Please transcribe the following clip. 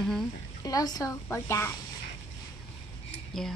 And also like that. Yeah.